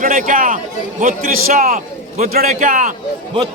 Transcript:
টাকা, 3200, 32 টাকা।